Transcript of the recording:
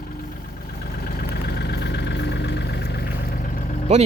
ตัวนี้